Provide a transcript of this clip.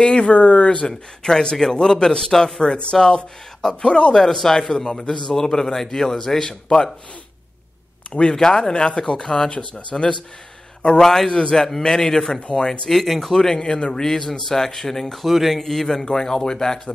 Favors and tries to get a little bit of stuff for itself. Put all that aside for the moment. This is a little bit of an idealization, but we've got an ethical consciousness, and this arises at many different points, including in the reason section, including even going all the way back to the